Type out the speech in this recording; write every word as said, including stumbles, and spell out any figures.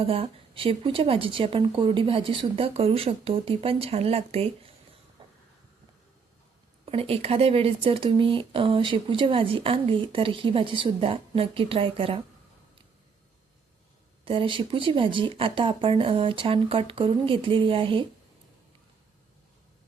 बघा, शेपूच्या भाजीची आपण कोरडी भाजीसुद्धा करू शकतो, ती पण छान लागते. पण एखाद्या वेळेस जर तुम्ही शेपूची भाजी आणली तर ही भाजीसुद्धा नक्की ट्राय करा. तर शेपूची भाजी आता आपण छान कट करून घेतलेली आहे.